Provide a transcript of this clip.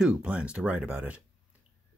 Too plans to write about it.